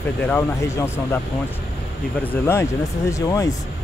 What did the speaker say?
Federal, na região São da Ponte e Varzelândia. Nessas regiões,